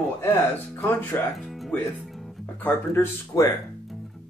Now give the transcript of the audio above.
As contract with a carpenter's square.